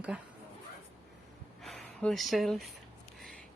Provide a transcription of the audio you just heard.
Лишилися.